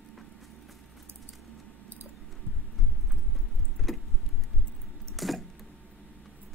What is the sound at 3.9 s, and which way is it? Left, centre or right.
Vehicle, centre.